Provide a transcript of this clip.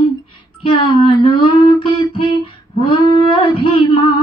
क्या लोग थे वो अभिमानी।